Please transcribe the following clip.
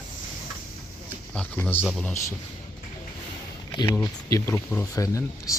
Aklınızda bulunsun. İbuprofenin.